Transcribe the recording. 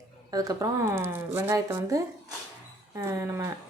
அதுக்கப்புறம் வெங்காயத்தை வந்து நம்ம.